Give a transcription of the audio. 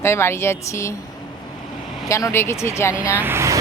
তাই বাড়ি যাচ্ছি। কেন ডেকেছি জানি না।